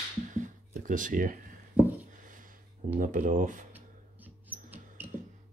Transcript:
Like this here, and nip it off.